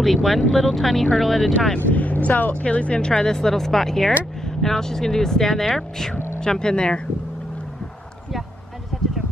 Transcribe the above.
One little tiny hurdle at a time. So Kaylee's gonna try this little spot here, and all she's gonna do is stand there, jump in there. Yeah, I just have to jump.